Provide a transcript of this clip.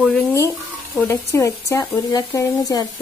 പുഴുങ്ങി ഉടച്ചു വെച്ച ഉരുളക്കിഴങ്ങ് ചേർത്ത്.